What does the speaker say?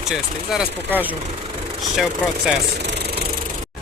Чистий. Зараз покажу ще процес.